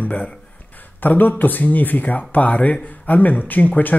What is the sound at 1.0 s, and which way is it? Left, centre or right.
Speech, left.